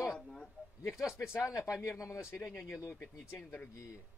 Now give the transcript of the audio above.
Никто специально по мирному населению не лупит, ни те, ни другие.